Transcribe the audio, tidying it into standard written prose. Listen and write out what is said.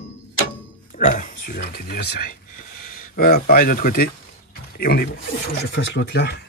Là, celui-là était déjà serré. Voilà, pareil de l'autre côté. Et on est bon. Il faut que je fasse l'autre là.